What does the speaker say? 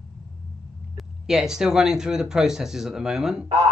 Yeah, it's still running through the processes at the moment.